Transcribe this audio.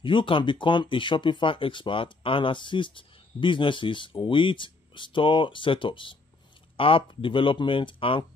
You can become a Shopify expert and assist businesses with store setups, app development, and